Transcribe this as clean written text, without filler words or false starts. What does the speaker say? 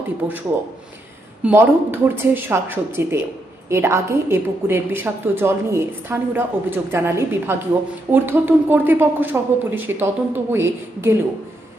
পশু। মরক ধরছে শাকসবজিতেও। এর আগে এ পুকুরের বিষাক্ত জল নিয়ে স্থানীয়রা অভিযোগ জানালে বিভাগীয় ঊর্ধ্বতন কর্তৃপক্ষ সহ পুলিশে তদন্ত হয়ে গেলেও।